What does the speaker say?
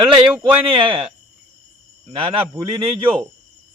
એટલે એવું કોઈ નહીં હે. ના ના, ભૂલી નહીં જો.